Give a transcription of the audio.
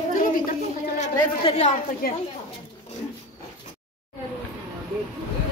चलो भीतर पंखा चला। नहीं तो तेरी आड़ तक है।